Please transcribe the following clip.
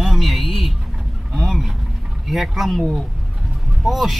Homem aí, homem, que reclamou. Poxa.